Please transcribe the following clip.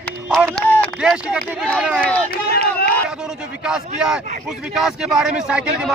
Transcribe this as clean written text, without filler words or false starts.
और देश की गति बिठाना है। यादव ने जो विकास किया है उस विकास के बारे में साइकिल के।